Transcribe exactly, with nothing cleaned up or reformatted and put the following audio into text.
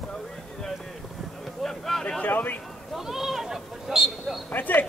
Nick Shelby. That's it.